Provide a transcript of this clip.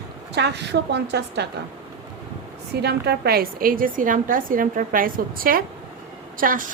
450 টাকা সিরামটার প্রাইস। এই যে সিরামটার প্রাইস হচ্ছে 400।